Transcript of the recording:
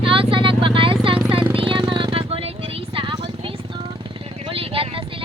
Out sa nagbakal sang sandiya, mga kagulay, diri sa akon pisto. Buligan na sila.